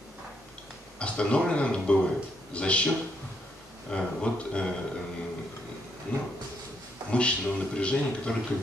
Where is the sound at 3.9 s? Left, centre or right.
Centre.